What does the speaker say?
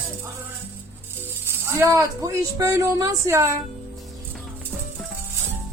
Ziyad, bu iş böyle olmaz ya.